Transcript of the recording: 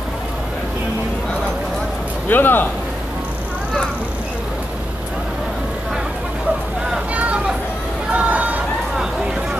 우연아.